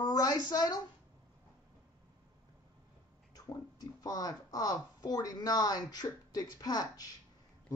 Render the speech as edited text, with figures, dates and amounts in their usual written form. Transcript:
Draisaitl. 25 of 49 Triptychs patch.